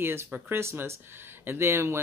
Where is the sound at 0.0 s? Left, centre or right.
Right.